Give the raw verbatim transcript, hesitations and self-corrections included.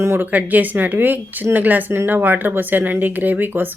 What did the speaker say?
మూడు కట్ చేసినటివి చిన్న గ్లాస్ నిండా వాటర్ పోసానండి గ్రేవీ కోసం.